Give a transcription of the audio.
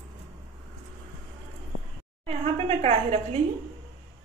यहाँ पे मैं कढ़ाई रख ली हूँ।